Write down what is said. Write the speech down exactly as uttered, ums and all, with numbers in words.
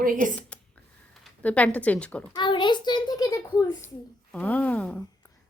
পড়ে গেছে। তো প্যান্টটা চেঞ্জ করো। আর রেস্টুরেন্ট থেকে এটা খুলছি। আহ।